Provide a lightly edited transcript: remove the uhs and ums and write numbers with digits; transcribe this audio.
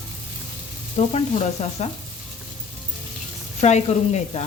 तो पण थोडासा असा फ्राय करून घ्यायचा.